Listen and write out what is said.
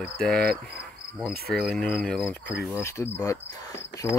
Like that. One's fairly new and the other one's pretty rusted, but so.